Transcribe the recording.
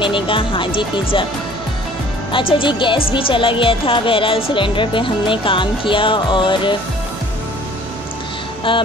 मैंने कहा हाँ जी पिज़्ज़ा। अच्छा जी, गैस भी चला गया था, बहरहाल सिलेंडर पे हमने काम किया और।